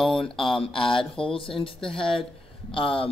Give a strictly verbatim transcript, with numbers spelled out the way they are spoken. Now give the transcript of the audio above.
Don't um, add holes into the head. Um,